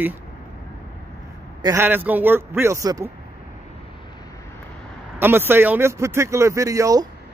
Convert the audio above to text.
And how that's gonna work, real simple. I'm gonna say on this particular video,